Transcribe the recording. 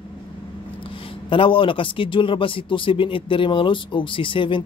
Tanawa o naka-schedule ra ba si 278 diri mga lods og si 7.